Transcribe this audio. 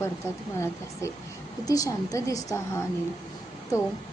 करत म्हणत असते, किती शांत दिसतो हा अनिल. तो.